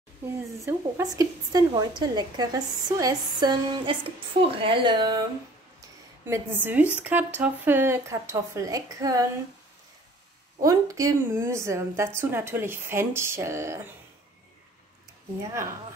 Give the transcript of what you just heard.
So, was gibt's denn heute Leckeres zu essen? Es gibt Forelle mit Süßkartoffel, Kartoffelecken und Gemüse. Dazu natürlich Fenchel. Ja.